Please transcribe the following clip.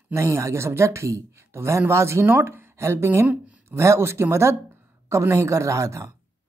नहीं आ गया सब्जेक्ट ही, तो when was he not helping him, वह उसकी मदद कब नहीं कर रहा था।